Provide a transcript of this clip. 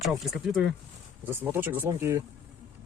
Почав тріскотіти, моторчик, заслонки.